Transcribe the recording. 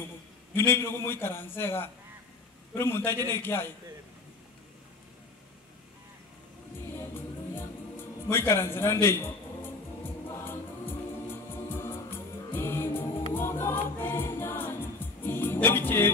Bino ebirogo moikaranse iga, buri omonto ache na ekiaye. Moikaranse naende igo. Ebicheri.